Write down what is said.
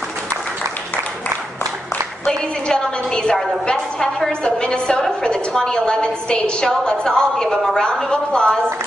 Ladies and gentlemen, these are the best heifers of Minnesota for the 2011 state show. Let's all give them a round of applause.